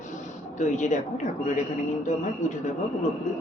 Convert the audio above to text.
তো এই যে দেখো, ঠাকুরের এখানে কিন্তু আমার পুজো দেওয়া পুরোপুরি।